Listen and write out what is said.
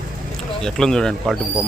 ఎట్లుంది చూడండి క్వాలిటీ.